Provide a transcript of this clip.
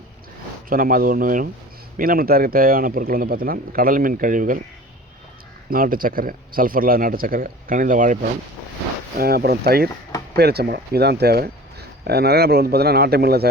So நம்ம அது ஒன்று வேணும். மீன் அமிலம் தயாரிக்க தேவையான பொருட்கள் வந்து பார்த்திங்கன்னா கடல் மீன் கழிவுகள், நாட்டு சர்க்கரை, சல்ஃபர் இல்லாத நாட்டு சர்க்கரை, கனிந்த வாழைப்பழம், அப்புறம் தயிர், பேரிச்சம்பழம், இதுதான் தேவை. நிறைய நபர் வந்து பார்த்திங்கன்னா நாட்டு மீனில்.